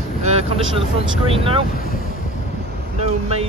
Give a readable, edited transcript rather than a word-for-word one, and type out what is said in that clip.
Condition of the front screen now. No major.